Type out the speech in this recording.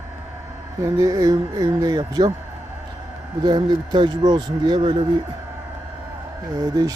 Kendi evimde yapacağım. Bu da hem de bir tecrübe olsun diye böyle bir değişik.